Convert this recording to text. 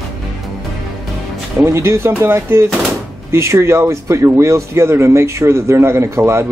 And when you do something like this, be sure you always put your wheels together to make sure that they're not going to collide